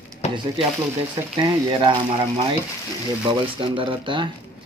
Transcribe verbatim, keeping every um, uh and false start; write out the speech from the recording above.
जैसे कि आप लोग देख सकते हैं, ये रहा हमारा माइक, ये बबल्स के अंदर रहता है।